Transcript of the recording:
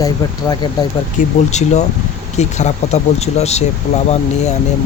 Driver, ট্রাকের driver কি বলছিল, কি খারাপ কথা বলছিল, সে পোলাবান নিয়ে আনে।